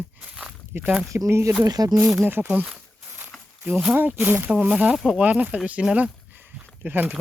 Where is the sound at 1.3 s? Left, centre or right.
Right.